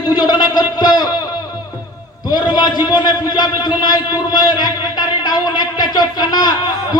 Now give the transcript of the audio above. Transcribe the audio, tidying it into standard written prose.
পুজোটা না করতো। তোর মা জীবনে পূজা পেছু নাই, তোর মায়ের এক ব্যাটারি ডাউন, একটা চোখ কানা।